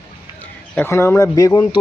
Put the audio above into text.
এখন আমরা বেগুন।